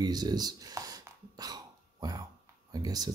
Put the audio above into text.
Is. Oh, wow. I guess.